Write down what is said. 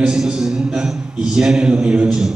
1970 y ya en el 2008.